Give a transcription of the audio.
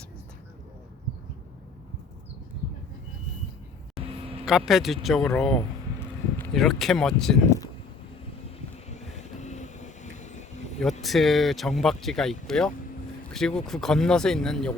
카페 뒤쪽으로 이렇게 멋진 요트 정박지가 있고요. 그리고 그 건너서 있는.